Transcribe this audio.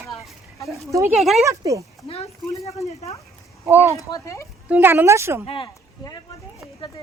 তুমি কি এখানেই থাকতে? না, স্কুলে যখন যেতাম। ও। পথে। তুমি কি আনন্দাশ্রম? হ্যাঁ, ফেরার পথে এটাতে।